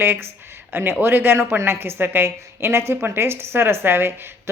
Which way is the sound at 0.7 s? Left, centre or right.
Right.